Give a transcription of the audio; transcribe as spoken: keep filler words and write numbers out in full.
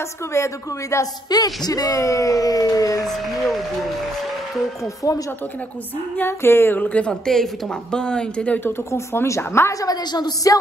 Comendo comidas fitness. Meu Deus do céu. Tô com fome, já tô aqui na cozinha, porque eu levantei, fui tomar banho, entendeu? Então eu tô com fome já. Mas já vai deixando o seu